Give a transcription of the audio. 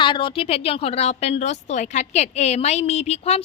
รถที่เพชรยนต์ของเราเป็นรถสวยคัดเกรด A ไม่มีพลิกคว่ำ